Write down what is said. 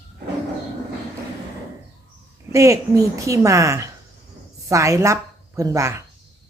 เลขมีที่มา สายลับเพิ่นว่า